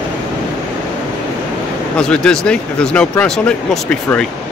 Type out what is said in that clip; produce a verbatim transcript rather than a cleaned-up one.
As with Disney, if there's no price on it, it must be free.